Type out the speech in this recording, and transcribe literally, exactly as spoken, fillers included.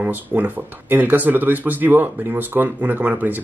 Una foto. En el caso del otro dispositivo, venimos con una cámara principal.